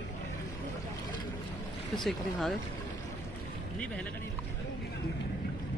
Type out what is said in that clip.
फिर से एक दिखा दे। नहीं बहन का नहीं।